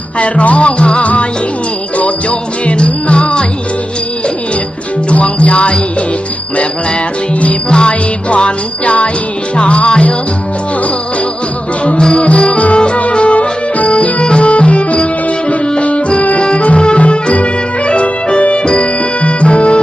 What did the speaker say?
ให้ร้องไห้ โปรดจงเห็นใน ดวงใจ แม่แพรสีไพรขวัญใจชายเอ๋ย